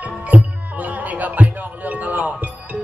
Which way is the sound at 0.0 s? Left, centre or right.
Right.